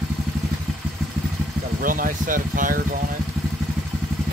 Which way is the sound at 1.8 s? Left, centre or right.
Right.